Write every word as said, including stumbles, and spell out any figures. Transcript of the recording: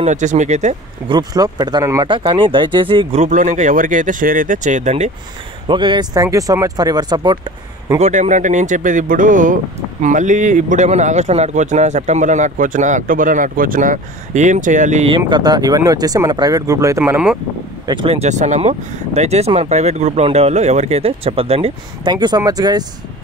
వచ్చేసి మీకైతే గ్రూప్స్లో పెడతానమాట. కానీ దయచేసి గ్రూప్లో ఇంకా ఎవరికైతే షేర్ అయితే చేయొద్దండి. Okay guys, thank you so much for your support. ఇంకోటి ఏమంటే నేను చెప్పేది ఇప్పుడు మళ్ళీ ఇప్పుడు ఏమైనా ఆగస్టులో నాటుకోవచ్చునా, సెప్టెంబర్లో నాటుకోవచ్చునా, అక్టోబర్లో నాటుకోవచ్చునా, ఏం చేయాలి, ఏం కథ, ఇవన్నీ వచ్చేసి మన ప్రైవేట్ గ్రూప్లో అయితే మనము ఎక్స్ప్లెయిన్ చేస్తున్నాము. దయచేసి మన ప్రైవేట్ గ్రూప్లో ఉండేవాళ్ళు ఎవరికైతే చెప్పొద్దండి. Thank you so much guys.